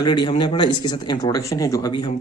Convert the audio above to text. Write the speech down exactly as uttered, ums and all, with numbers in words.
Already हमने पढ़ा। इसके साथ इंट्रोडक्शन है जो अभी हम।